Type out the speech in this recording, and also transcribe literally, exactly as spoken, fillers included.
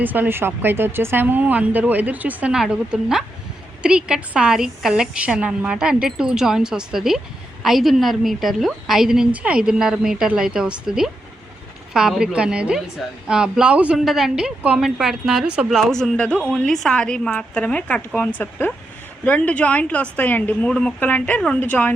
వాళ్ళ షాప్కి అయితే వచ్చేసాము. అందరూ ఎదురు చూస్తున్న, అడుగుతున్న three cut sorry collection అనమాట. అంటే టూ జాయింట్స్ వస్తుంది. ఐదున్నర మీటర్లు, ఐదు నుంచి ఐదున్నర మీటర్లు అయితే వస్తుంది ఫ్యాబ్రిక్ అనేది. బ్లౌజ్ ఉండదండి, కామెంట్ పెడుతున్నారు. సో బ్లౌజ్ ఉండదు, ఓన్లీ సారీ మాత్రమే. కట్ కాన్సెప్ట్ రెండు జాయింట్లు వస్తాయండి. మూడు ముక్కలు అంటే రెండు జాయింట్లు.